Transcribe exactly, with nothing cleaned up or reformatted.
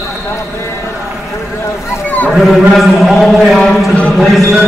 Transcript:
We're going to wrestle all the way out to the place.